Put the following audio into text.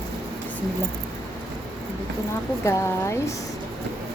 Bismillah. Dito na ako, guys.